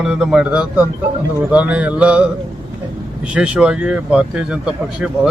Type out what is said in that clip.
ಮಾಡಿದ ಅಂತ ಅಂದ್ರೆ ಉದಾಹರಣೆ ಎಲ್ಲ ವಿಶೇಷವಾಗಿ ಭಾರತೀಯ ಜನತಾ ಪಕ್ಷ ಬಹಳ.